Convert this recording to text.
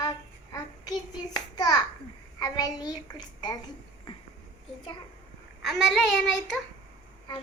ಅಕ್ಕಿ ತಿನ್ಸ್ತ, ಆಮೇಲೆ ನೀರು ಕುಡಿಸ್ತದೆ ನಿಜ. ಆಮೇಲೆ ಏನಾಯ್ತು?